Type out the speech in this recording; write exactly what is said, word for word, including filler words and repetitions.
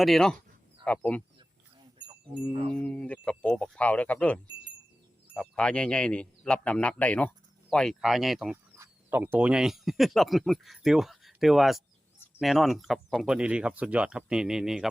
ดีเนาะครับผม อืมเล็บกระโปบักพร้าวเด้อครับเด้อ ครับขาใหญ่ๆนี่ รับน้ำหนักได้เนาะปล่อยขาใหญ่ต้อง ต้องโตใหญ่ รับน้ำถือว่าถือว่า แน่นอนครับของเพิ่นอีหลีครับสุดยอดครับนี่นี่นี่ครับ